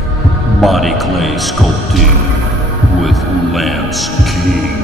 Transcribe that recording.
Body clay sculpting with Lance King.